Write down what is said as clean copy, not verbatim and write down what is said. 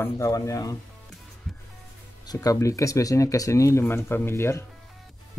Kawan-kawan yang suka beli case, biasanya case ini lumayan familiar.